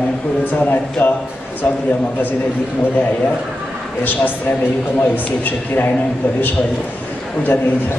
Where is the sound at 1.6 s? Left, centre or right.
Left.